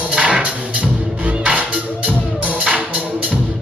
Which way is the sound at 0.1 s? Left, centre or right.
Right.